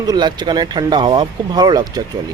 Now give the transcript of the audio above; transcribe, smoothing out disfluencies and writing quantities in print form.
সুন্দর লাগছে, এখানে ঠান্ডা হাওয়া, খুব ভালো লাগছে অ্যাকচুয়ালি।